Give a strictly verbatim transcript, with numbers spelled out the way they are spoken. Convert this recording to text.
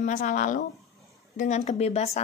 Masa lalu dengan kebebasan.